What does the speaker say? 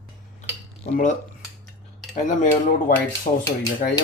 നമ്മൾ അതിന്റെ മേളിലോട്ട് വൈറ്റ് സോസ് ഒഴിക്കുക. കഴിഞ്ഞ